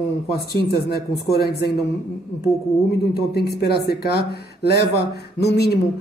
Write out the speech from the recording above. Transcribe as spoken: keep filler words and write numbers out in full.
Com as tintas, né, com os corantes ainda um, um pouco úmido, então tem que esperar secar. Leva no mínimo.